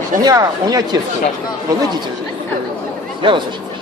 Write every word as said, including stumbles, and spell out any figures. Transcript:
У меня, у меня отец. Вы идите. Я вас очень прошу.